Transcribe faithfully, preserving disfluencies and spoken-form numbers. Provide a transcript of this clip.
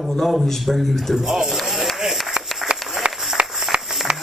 Will always bring you through.